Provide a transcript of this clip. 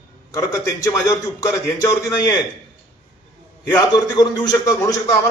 कारण का त्यांचे माझ्यावरती उपकार आहेत, यांच्यावरती नाही आहेत. हे हातवरती करून देऊ शकतात, म्हणू शकता आम्हाला.